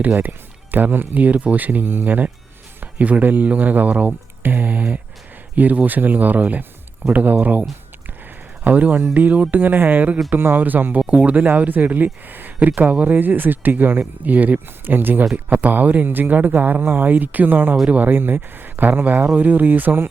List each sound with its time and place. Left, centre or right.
0.2 s speech: right
11.0 s speech: right